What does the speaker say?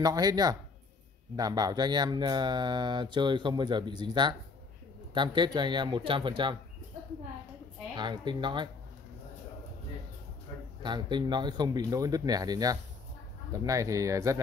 Nõi hết nhá. Đảm bảo cho anh em chơi không bao giờ bị dính rác. Cam kết cho anh em 100%. Hàng tinh nõi. Hàng tinh nõi không bị lỗi nứt nẻ gì nhá. Tấm này thì rất là.